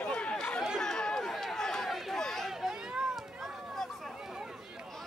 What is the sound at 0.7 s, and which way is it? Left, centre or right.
Chatter, centre.